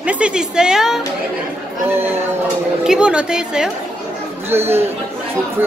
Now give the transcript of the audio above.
메시지 있어요? 기분 어떠했어요? 무지하게 좋고요.